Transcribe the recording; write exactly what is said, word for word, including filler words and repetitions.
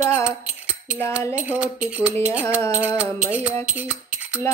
लाल हो टिकुलिया मैया की।